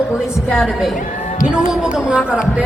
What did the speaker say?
Police Academy. Hinuhubog ang mga karakter.